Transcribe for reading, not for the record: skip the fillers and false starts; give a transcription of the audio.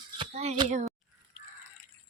അയ്യോ.